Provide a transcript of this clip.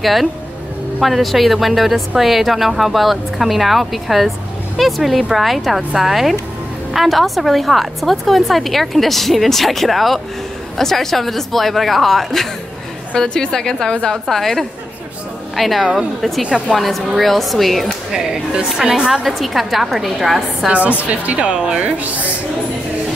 Good. Wanted to show you the window display. I don't know how well it's coming out because it's really bright outside and also really hot. So let's go inside the air conditioning and check it out. I was trying to show them the display, but I got hot for the 2 seconds I was outside. I know, the teacup one is real sweet. Okay, this and I have the teacup Dapper Day dress, so. This is $50.